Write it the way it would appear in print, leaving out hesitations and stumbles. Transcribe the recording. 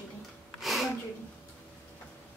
Judy. Come on, Judy.